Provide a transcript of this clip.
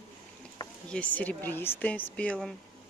Есть серебристые с белым.